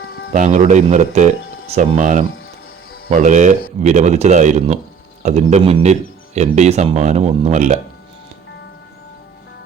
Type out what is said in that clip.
താങ്കളുടെ ഇന്നലത്തെ സമ്മാനം വളരെ വിലമതിച്ചതായിരുന്നു. അതിന്റെ മുന്നിൽ എന്റെ ഈ സമ്മാനം ഒന്നുമല്ല.